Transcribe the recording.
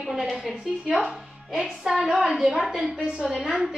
Con el ejercicio, exhalo al llevarte el peso delante.